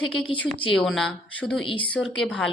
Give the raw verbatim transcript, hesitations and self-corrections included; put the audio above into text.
থেকে কিছু চেও না, শুধু ঈশ্বরকে ভালো।